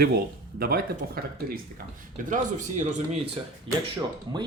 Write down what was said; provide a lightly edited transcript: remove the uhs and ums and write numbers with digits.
DeWalt. Давайте по характеристикам. Відразу всі розуміються, якщо ми